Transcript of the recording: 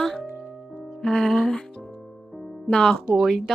Nahoida.